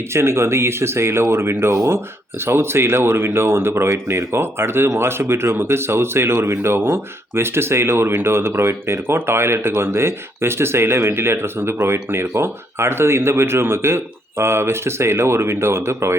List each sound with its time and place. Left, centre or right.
0.1 s speech: right